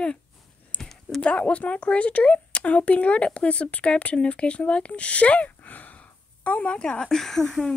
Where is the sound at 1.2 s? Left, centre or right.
Left.